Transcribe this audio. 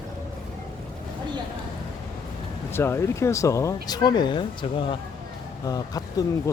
자, 이렇게 해서 처음에 제가 갔던 곳.